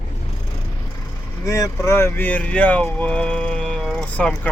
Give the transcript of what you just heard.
Не провіряв сам.